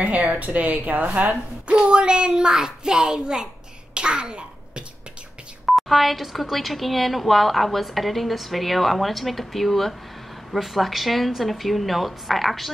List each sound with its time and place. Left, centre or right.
0.0 s a child's voice: right; by 3.4 s centre
3.9 s babbling: right
5.7 s speech: centre